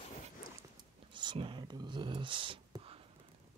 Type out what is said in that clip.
Snag this.